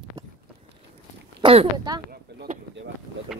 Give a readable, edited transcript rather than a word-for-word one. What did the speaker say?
Está. El otro, el de abajo, el otro.